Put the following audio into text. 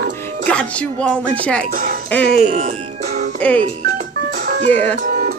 Got you all in check. Hey, hey, yeah.